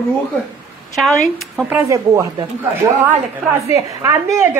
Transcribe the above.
Tchau, hein? Foi um prazer, gorda. Olha, que prazer. Amiga!